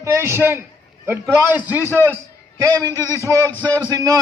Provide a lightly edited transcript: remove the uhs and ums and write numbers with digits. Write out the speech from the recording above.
That Christ Jesus came into this world to save sinners.